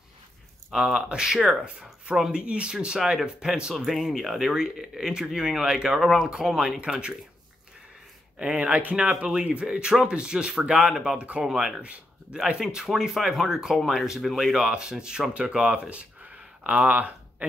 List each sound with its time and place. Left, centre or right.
0.7 s speech: centre
3.7 s speech: centre
6.9 s speech: centre
8.4 s speech: right
11.1 s speech: right
11.8 s speech: right
12.5 s speech: centre; by 17.5 s right